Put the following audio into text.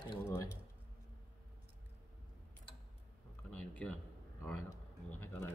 Nha mọi người. Cái này được chưa? Rồi đó, mọi người thấy cái này.